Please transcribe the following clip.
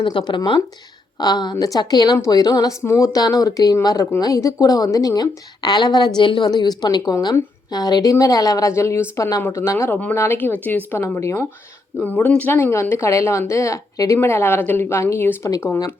அதுக்கப்புறமா அந்த சக்கையெல்லாம் போயிடும். நல்லா ஸ்மூத்தான ஒரு க்ரீம் மாதிரி இருக்குங்க. இது கூட வந்து நீங்கள் aloe vera gel வந்து யூஸ் பண்ணிக்கோங்க. Readymade aloe vera gel use பண்ணால் மட்டும்தாங்க ரொம்ப நாளைக்கு வச்சு யூஸ் பண்ண முடியும். முடிஞ்சுன்னா நீங்கள் வந்து கடையில் வந்து readymade aloe vera gel வாங்கி யூஸ் பண்ணிக்கோங்க.